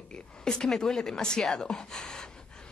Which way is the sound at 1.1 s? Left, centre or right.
Centre.